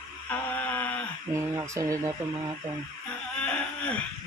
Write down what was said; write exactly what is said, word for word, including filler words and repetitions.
Ah. Yung nakasunod na ito mga tong.